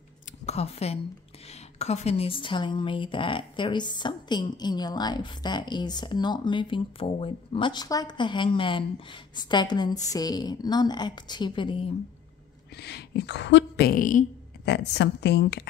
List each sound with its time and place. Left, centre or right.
0.5 s a woman's voice: left
12.7 s a woman's voice: left